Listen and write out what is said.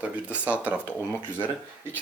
Bir de sağ tarafta olmak üzere iki